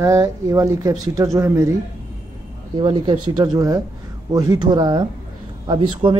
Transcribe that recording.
है ये वाली कैपेसिटर जो है मेरी, ये वाली कैपेसिटर जो है वो हीट हो रहा है। अब इसको हम